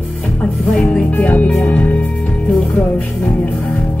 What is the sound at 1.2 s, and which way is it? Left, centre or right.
Music, left.